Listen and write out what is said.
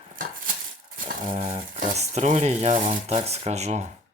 Каструлі, я вам так скажу.